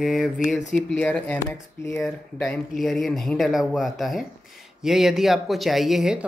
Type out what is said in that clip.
VLC player, MX player, Dime player ये नहीं डला हुआ आता है। ये यदि आपको चाहिए है तो।